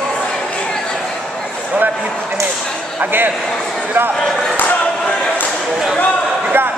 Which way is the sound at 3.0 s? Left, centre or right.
Right.